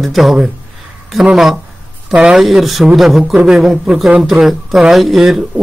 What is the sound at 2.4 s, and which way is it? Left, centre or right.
Speech, centre.